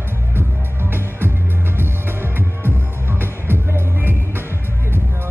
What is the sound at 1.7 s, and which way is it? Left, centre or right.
Music, right.